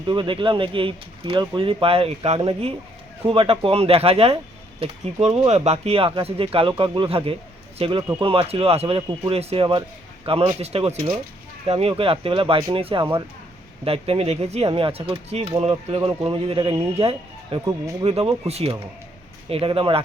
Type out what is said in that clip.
ইউটিউবে দেখলাম নাকি এই বিরল প্রজাতির পায়ে কাক নাকি খুব একটা কম দেখা যায়। তা কী করবো, বাকি আকাশে যে কালো কাকগুলো থাকে সেগুলো ঠোকর মারছিল, আশেপাশে কুকুর এসে আবার কামড়ানোর চেষ্টা করছিল। তা আমি ওকে রাত্রিবেলা বাড়িতে নিয়ে এসে আমার দায়িত্বে আমি রেখেছি। আমি আশা করছি বন দপ্তরের কোনো কর্মী যদি এটাকে নিয়ে যায়, আমি খুব উপকৃত হবো, খুশি হবো। এটাকে তো আমার।